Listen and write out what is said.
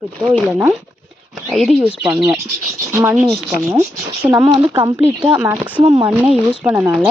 பித்தோ இல்லைன்னா இது யூஸ் பண்ணுவோம், மண் யூஸ் பண்ணுவோம். ஸோ நம்ம வந்து கம்ப்ளீட்டாக மேக்ஸிமம் மண்ணே யூஸ் பண்ணனால.